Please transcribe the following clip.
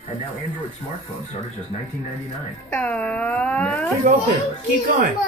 And now Android smartphones start at just $19.99. Keep open. Keep going.